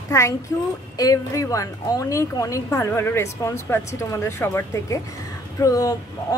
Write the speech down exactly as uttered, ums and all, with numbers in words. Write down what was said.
Thank you everyone, অনেক অনেক ভালো ভালো রেসপন্স পাচ্ছি তোমাদের সবার থেকে।